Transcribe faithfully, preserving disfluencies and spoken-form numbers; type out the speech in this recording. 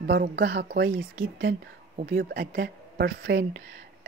برجها كويس جدا وبيبقى ده برفان.